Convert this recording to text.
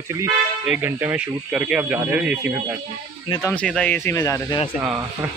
Actually 1 घंटे में shoot करके अब जा रहे हैं एसी में बैठने। नहीं तो हम सीधा एसी में जा रहे थे वैसे। हाँ।